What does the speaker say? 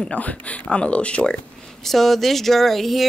You know, I'm a little short. So this drawer right here.